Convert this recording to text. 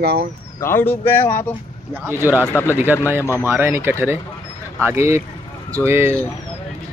गांव डूब गया वहाँ तो। ये जो रास्ता आप ला दिखत ना, ये ममारा एनीकट हरे। आगे जो है।